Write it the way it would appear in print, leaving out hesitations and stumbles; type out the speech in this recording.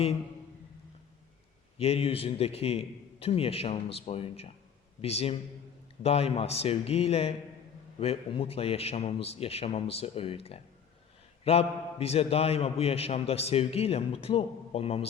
Yeryüzündeki tüm yaşamımız boyunca bizim daima sevgiyle ve umutla yaşamamızı öğütler. Rab bize daima bu yaşamda sevgiyle mutlu olmamızı